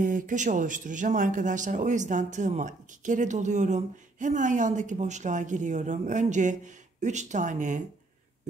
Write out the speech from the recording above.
Köşe oluşturacağım arkadaşlar. O yüzden tığıma iki kere doluyorum. Hemen yandaki boşluğa giriyorum. Önce 3 tane.